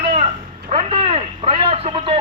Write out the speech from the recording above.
రండి, ప్రయాసముతో.